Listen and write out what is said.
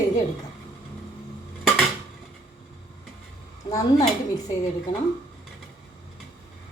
ചെയ്തെടുക്കാം. നന്നായിട്ട് മിക്സ് ചെയ്തെടുക്കണം.